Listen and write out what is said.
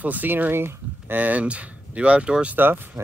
Scenery and do outdoor stuff.